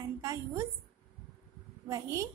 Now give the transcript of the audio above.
का यूज़ वही।